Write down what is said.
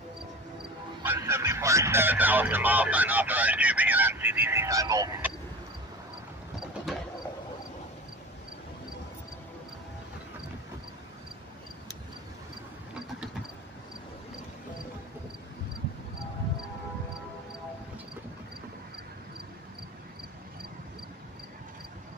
174 7th Allison mile sign authorized to begin on CDC sign bolt.